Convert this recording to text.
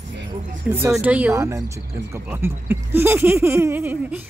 And so do you. Naan and chicken kebab.